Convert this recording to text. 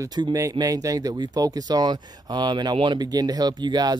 The two main things that we focus on, and I want to begin to help you guys.